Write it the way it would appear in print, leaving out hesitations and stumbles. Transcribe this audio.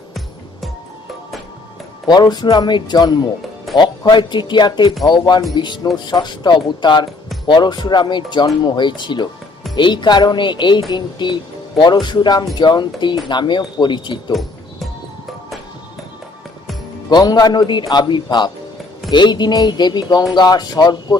পরশুরামের জন্ম। অক্ষয় তৃতীয়াতে ভগবান বিষ্ণুর ষষ্ঠ অবতার পরশুরামের জন্ম হয়েছিল। এই কারণে এই দিনটি পরশুরাম জয়ন্তী নামেও পরিচিত। গঙ্গা নদীর আবির্ভাব। এই দিনেই দেবী গঙ্গা স্বর্গ।